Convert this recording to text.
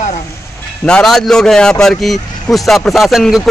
नाराज लोग हैं यहाँ पर कि कुछ प्रशासन को।